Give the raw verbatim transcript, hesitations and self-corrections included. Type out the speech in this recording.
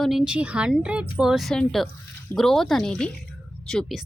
నుంచి hundred percent growth అనేది చూపిస్తుంది.